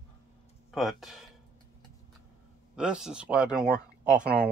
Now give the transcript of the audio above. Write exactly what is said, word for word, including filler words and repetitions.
But this is what I've been working off and on.